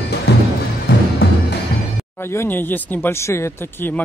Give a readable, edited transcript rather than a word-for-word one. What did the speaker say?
В районе есть небольшие такие